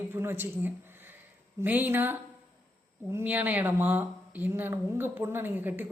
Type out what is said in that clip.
வச்சுக்கோங்க. மெயினாக உண்மையான இடமா என்னன்னு உங்கள் பொண்ணை நீங்கள் கட்டி.